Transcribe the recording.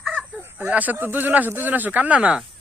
আসো তো, দুজন আসো, দুজন আসো, কান্না না।